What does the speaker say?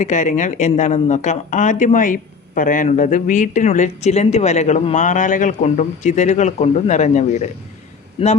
കാര്യങ്ങൾ എന്താണെന്ന് നോക്കാം. ആദ്യമായി പറയാനുള്ളത് വീട്ടിനുള്ളിൽ ചിലന്തി വലകളും മാറാലകൾ കൊണ്ടും ചിതലുകൾ കൊണ്ടും നിറഞ്ഞ വീട്.